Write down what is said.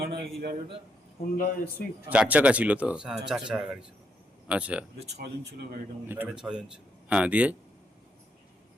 কি গাড়ি ওটা? Hyundai Swift. চার চাকা ছিল তো? হ্যাঁ, চার চাকা গাড়ি ছিল। আচ্ছা। ছজন ছিল গাড়িটার মধ্যে। গাড়ি ছজন ছিল। হ্যাঁ, দিয়ে?